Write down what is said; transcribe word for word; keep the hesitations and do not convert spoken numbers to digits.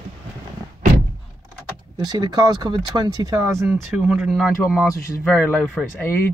You'll see the car's covered twenty thousand two hundred ninety-one miles, which is very low for its age.